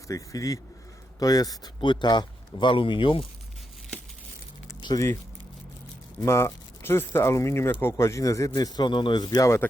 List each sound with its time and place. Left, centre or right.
0.1 s speech: left
1.8 s speech: left
4.8 s keys jangling: left
6.1 s speech: left